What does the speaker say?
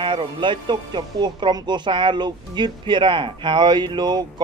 រំលែកទុក្ខចំពោះក្រុមគ្រួសារលោកយឺតភារ៉ា ហើយលោក។